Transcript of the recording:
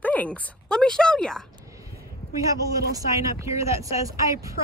Things. Let me show ya. We have a little sign up here that says, I